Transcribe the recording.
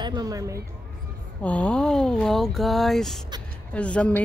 I'm a mermaid. Oh, wow, guys. It's amazing.